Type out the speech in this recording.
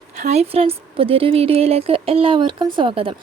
Hi friends, പുതിയൊരു വീഡിയോയിലേക്ക് എല്ലാവർക്കും സ്വാഗതം.